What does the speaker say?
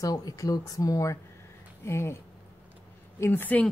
So it looks more in sync.